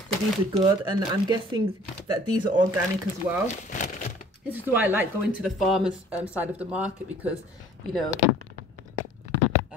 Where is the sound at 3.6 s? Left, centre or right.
Left.